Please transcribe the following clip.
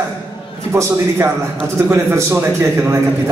Chi posso dedicarla? A tutte quelle persone, chi è che non è capitato?